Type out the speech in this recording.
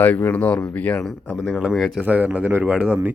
വേണമെന്ന് ഓർമ്മിപ്പിക്കുകയാണ്. അപ്പം നിങ്ങളുടെ മികച്ച സഹകരണത്തിന് ഒരുപാട് നന്ദി.